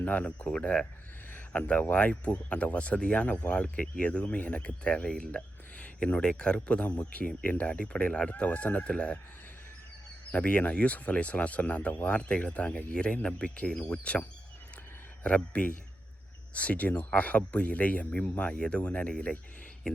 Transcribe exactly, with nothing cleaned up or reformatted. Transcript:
சொன்னாலும் கூட அந்த வாய்ப்பு, அந்த வசதியான வாழ்க்கை எதுவுமே எனக்கு தேவையில்லை, என்னுடைய கருப்பு தான் முக்கியம் என்ற அடிப்படையில் அடுத்த வசனத்தில் நபியனா யூசுப் அலைஹிஸ்ஸலாம் சொன்ன அந்த வார்த்தைகள் தாங்க இறை நம்பிக்கையின் உச்சம். ரப்பி சிஜினு அஹப்பு இலைய மிம்மா எதுவுனே இலை.